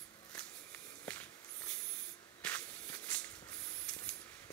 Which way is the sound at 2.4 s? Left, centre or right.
Centre.